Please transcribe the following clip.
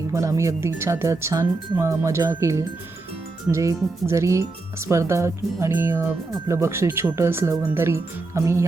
पण आम्ही अगदी त्यात छान मजा केली. म्हणजे जरी स्पर्धा आणि आपलं बक्षीस छोटं असलं, पण तरी आम्ही.